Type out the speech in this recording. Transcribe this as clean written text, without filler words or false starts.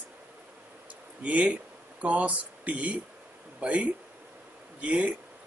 A cos t by A.